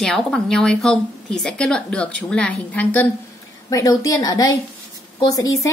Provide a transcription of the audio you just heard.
Chéo có bằng nhau hay không thì sẽ kết luận được chúng là hình thang cân. Vậy đầu tiên ở đây cô sẽ đi xét.